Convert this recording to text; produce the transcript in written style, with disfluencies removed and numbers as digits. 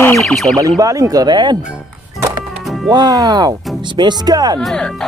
Pistol baling-baling keren. Wow, space gun.